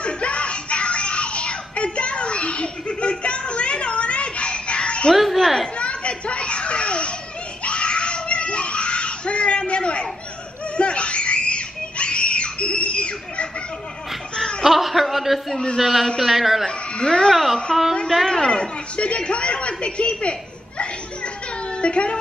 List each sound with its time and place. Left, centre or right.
0.0 s music: left
5.1 s speech: centre
5.8 s children playing: left
7.6 s screaming: left
14.3 s laughter: centre
14.6 s a sound: centre
15.8 s speech: centre
16.9 s speech: left
17.7 s a woman's voice: centre
18.5 s speech: left